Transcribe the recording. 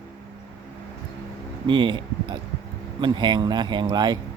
มี มันแห้งนะแห้งหลาย